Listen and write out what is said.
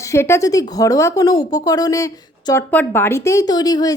সেটা যদি ঘরোয়া কোনো উপকরণে চটপট বাড়িতেই তৈরি হয়ে।